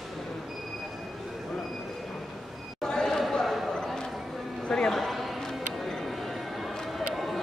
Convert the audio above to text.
Sir यहाँ पे।